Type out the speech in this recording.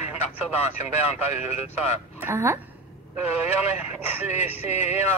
Açıq danışım da, yəni ta üzrlüsən. Aha. Yəni yenə.